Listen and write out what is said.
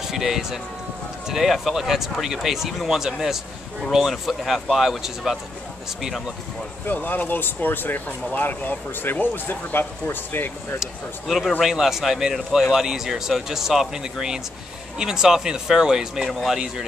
Few days, and today I felt like I had some pretty good pace. Even the ones that missed were rolling a foot and a half by, which is about the speed I'm looking for. Phil, a lot of low scores today from a lot of golfers today. What was different about the course today compared to the first? A little bit of rain last night made it a play a lot easier, so just softening the greens, even softening the fairways made them a lot easier.